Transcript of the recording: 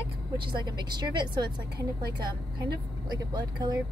which is like a mixture of it, so it's like kind of like a blood color.